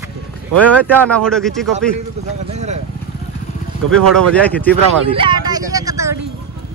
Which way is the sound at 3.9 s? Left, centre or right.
Centre.